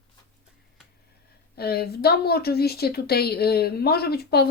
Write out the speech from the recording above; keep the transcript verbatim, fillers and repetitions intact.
W domu oczywiście tutaj może być powód.